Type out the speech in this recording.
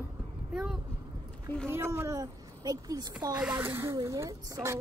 We don't want to make these fall while we're doing it, so.